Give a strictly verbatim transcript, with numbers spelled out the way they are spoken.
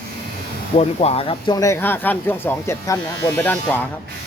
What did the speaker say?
วนขวาครับ ช่วงแรกห้าขั้น ช่วงสองเจ็ดขั้นนะวนไปด้านขวาครับ